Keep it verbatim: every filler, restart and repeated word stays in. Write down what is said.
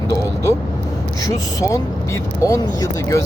Oldu. Şu son bir on yılı göz